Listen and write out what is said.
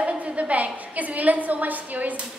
To the bank because we learned so much theories.